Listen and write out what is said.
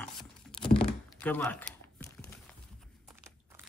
Good luck.